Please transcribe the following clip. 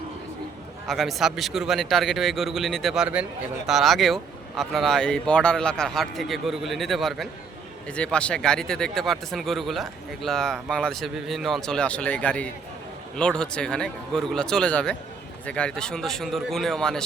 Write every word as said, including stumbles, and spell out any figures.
আগামী ছাব্বিশ কুরবানির টার্গেটেও এই গরুগুলি নিতে পারবেন এবং তার আগেও আপনারা এই বর্ডার এলাকার হাট থেকে গরুগুলি নিতে পারবেন। এই যে পাশে গাড়িতে দেখতে পারতেছেন গরুগুলা, এগুলা বাংলাদেশের বিভিন্ন অঞ্চলে আসলে এই গাড়ি লোড হচ্ছে, এখানে গরুগুলা চলে যাবে। যে গাড়িতে সুন্দর সুন্দর গুণে ও মানে।